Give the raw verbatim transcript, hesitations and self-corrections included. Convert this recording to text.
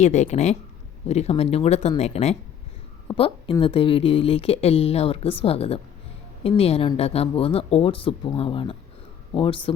ചെയ്തേക്കണേ, ഒരു കമൻറ്റും കൂടെ തന്നേക്കണേ. അപ്പോൾ ഇന്നത്തെ വീഡിയോയിലേക്ക് എല്ലാവർക്കും സ്വാഗതം. ഇന്ന് ഞാൻ ഉണ്ടാക്കാൻ പോകുന്ന ഓട്സ് ഉപ്പുമാവാണ്. ഓട്സും.